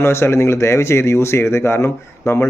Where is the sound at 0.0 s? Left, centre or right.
Left.